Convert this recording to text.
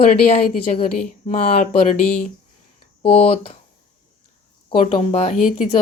परडी आहे तिच्या घरी, माळ, परडी, पोत, कोटंबा हे तिचं.